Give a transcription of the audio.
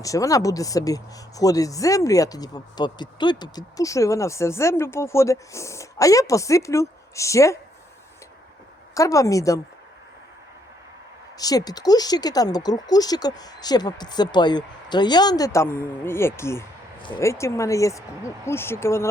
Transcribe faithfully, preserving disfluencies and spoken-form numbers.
Вона буде собі входити в землю, я тоді попід той, попідпушую, вона все в землю повходить. А я посиплю ще карбамідом. Ще під кущики, там вокруг кущика, ще попідсипаю троянди, там які. Эти в мене є кущики, вон.